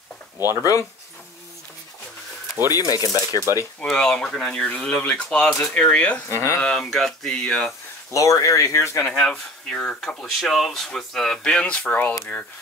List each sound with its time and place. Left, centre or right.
0.4 s speech: right
2.7 s speech: left
3.8 s speech: centre
5.5 s speech: centre
6.2 s speech: left
6.6 s speech: centre
8.1 s speech: left
9.1 s speech: centre
10.0 s speech: centre; by 12.2 s left